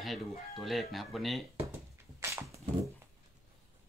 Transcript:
ให้ดูตัวเลขนะครับวันนี้